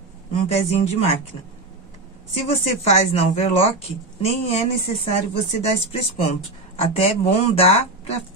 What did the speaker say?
Num pezinho de máquina. Se você faz na overlock, nem é necessário você dar esse pesponto. Até é bom dar pra